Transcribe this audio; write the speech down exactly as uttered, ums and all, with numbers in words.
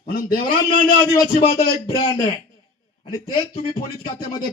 म्हणून देवराम लांडे आदिवासी बादल एक ब्रँड आहे आणि ते तुम्ही पोलीस खात्यामध्ये.